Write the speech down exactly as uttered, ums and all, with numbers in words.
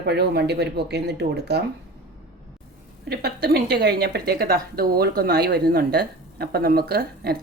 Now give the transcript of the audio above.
പഴവും അണ്ടിപ്പരിപ്പും ഒക്കെ ഒന്നിട്ട് കൊടുക്കാം. ഒരു പത്ത് മിനിറ്റ് കഴിഞ്ഞപ്പോഴത്തേക്ക് ദാ ഇതുപോൽക്കൊന്നായി വരുന്നുണ്ട്. അപ്പം നമുക്ക് നേരത്തെ.